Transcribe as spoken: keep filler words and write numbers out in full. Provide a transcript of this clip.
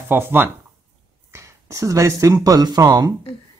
F of one. This is very simple from.